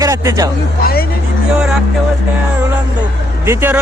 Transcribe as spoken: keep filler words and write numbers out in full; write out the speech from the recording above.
রাখতে চাও? দ্বিতীয় রাখতে বলতে রোনালদো। দ্বিতীয়।